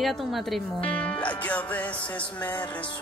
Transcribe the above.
Tu matrimonio. La que a veces me